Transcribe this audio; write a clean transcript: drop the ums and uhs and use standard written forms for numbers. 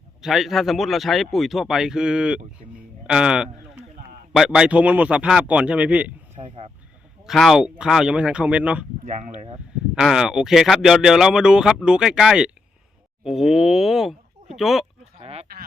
ใช้ถ้าสมมติเราใช้ปุ๋ยทั่วไปคือ ปุ๋ยเคมี ใบธงมันหมดสภาพก่อนใช่ไหมพี่ ใช่ครับ ข้าวยังไม่ทันเข้าเม็ดเนาะ ยังเลยครับ โอเคครับเดี๋ยวเรามาดูครับ ดูใกล้ๆ โอ้โหพี่โจ ครับ